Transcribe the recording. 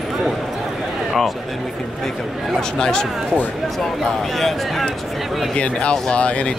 Port. Oh. So then we can make a much nicer port. Again, outlaw any.